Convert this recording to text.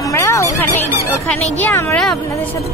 আমরা ওখানে গিয়ে আমরা আপনাদের সাথে।